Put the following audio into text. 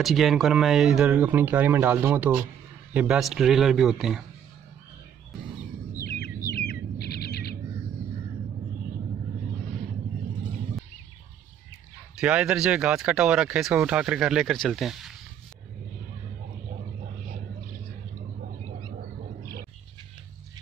बच गया, इनको ना मैं इधर अपनी क्यारी में डाल दूँगा तो ये बेस्ट रीलर भी होते हैं। तो यार इधर जो है घास कटा हुआ रखा है, इसको उठा कर घर लेकर चलते हैं।